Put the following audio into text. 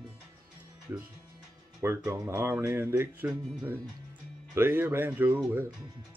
Just work on harmony and diction and play your banjo well.